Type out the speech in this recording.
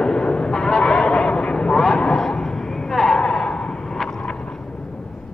Right now.